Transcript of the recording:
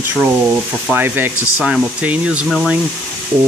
Control for 5-axis simultaneous milling.